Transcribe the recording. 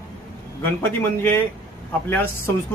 गणपती म्हणजे आपल्या संस्कृती.